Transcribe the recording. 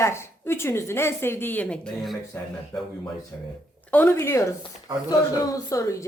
Üçünüzün en sevdiği yemekler. Ben yemek sevmem. Ben uyumayı severim. Onu biliyoruz. Arkadaşlar- Sorduğumuz soruyu.